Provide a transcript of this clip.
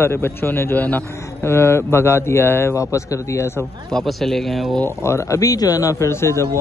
सारे बच्चों ने जो है ना भगा दिया है, वापस कर दिया है, सब वापस चले गए हैं वो। और अभी जो है ना फिर से जब वो।